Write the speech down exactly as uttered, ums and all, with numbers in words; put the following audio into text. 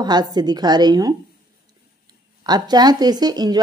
हाथ से दिखा रही हूँ। आप चाहें तो इसे इंजॉय।